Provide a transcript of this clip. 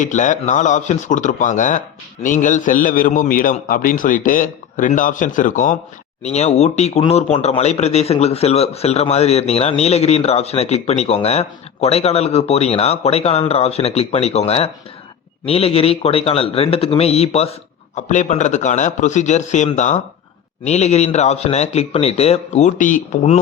வெப்சைட்டில் 4 ஆப்ஷன்ஸ் கொடுத்துருப்பாங்க. நீங்கள் செல்ல விரும்பும் இடம் அப்படின்னு சொல்லிட்டு 2 ஆப்ஷன்ஸ் இருக்கும். நீங்கள் ஊட்டி, குன்னூர் போன்ற மலை பிரதேசங்களுக்கு செல்ற மாதிரி இருந்தீங்கன்னா நீலகிரின்ற ஆப்ஷனை கிளிக் பண்ணிக்கோங்க. கொடைக்கானலுக்கு போறீங்கன்னா கொடைக்கானல்ன்ற ஆப்ஷனை கிளிக் பண்ணிக்கோங்க. நீலகிரி, கொடைக்கானல் ரெண்டுத்துக்குமே e pass apply பண்ணுறதுக்கான ப்ரொசீஜர் சேம் தான். நீலகிரின்ற ஆப்ஷனை கிளிக் பண்ணிவிட்டு ஊட்டி, குன்னூர்.